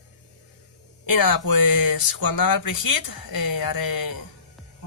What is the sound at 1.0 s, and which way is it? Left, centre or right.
Speech, left.